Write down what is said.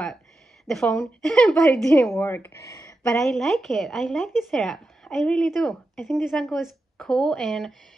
But the phone, but it didn't work. But I like it. I like this setup. I really do. I think this angle is cool, and